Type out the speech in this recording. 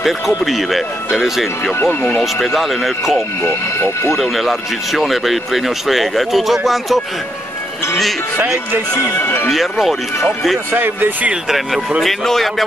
Per coprire, per esempio, con un ospedale nel Congo oppure un'elargizione per il premio Strega e tutto quanto, gli errori oppure Save the Children, che noi abbiamo.